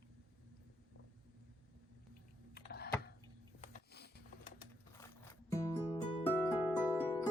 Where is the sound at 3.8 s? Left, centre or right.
Left.